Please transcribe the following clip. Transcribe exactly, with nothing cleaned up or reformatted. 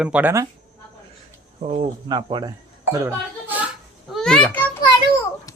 પડે ને? ઓ, ના પડે, બરાબર. બીજા. પડું.